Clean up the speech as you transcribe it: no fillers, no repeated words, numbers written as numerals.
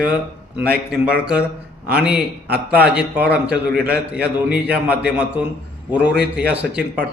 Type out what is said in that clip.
नाईक निंबाळकर आणि आत्ता अजित पवार आमच्या जोडीला आहेत. या दोन्हीच्या माध्यमातून उर्वरित या सचिन पाटील.